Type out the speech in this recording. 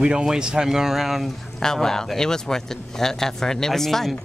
We don't waste time going around. Oh, well, it was worth the effort, and it was fun.